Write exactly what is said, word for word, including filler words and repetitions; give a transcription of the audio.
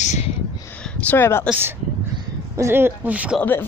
Sorry about this. We've got a bit of